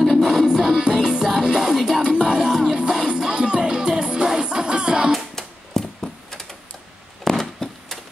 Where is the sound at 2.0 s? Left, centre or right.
Right.